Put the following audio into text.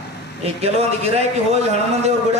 ಈ ಕೆಲವೊಂದು ಗಿರಾಕಿ ಹೋಗಿ ಹನುಮನ್ ದೇವ್ರ ಗುಡಿ.